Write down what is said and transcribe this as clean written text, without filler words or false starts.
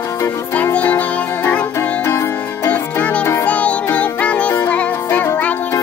Standing in one place, please come and save me from this world so I can.